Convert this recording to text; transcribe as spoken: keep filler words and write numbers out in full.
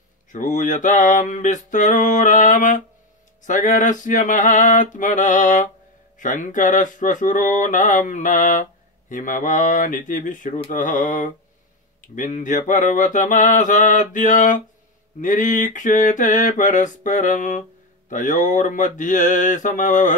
श्रूयतां विस्तरो राम सगरस्य महात्मना शङ्करश्वशुरो नाम्ना हिमवानिति विश्रुतः। विन्ध्यपर्वतमासाद्य निरीक्षेते परस्परं तयोर्मध्ये समभवत्।